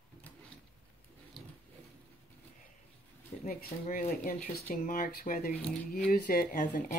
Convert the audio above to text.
It makes some really interesting marks whether you use it as an